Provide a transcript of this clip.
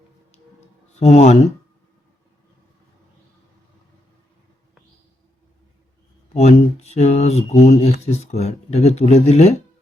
সমান 50 গুণ x square. এটাকে তুলে দিলে।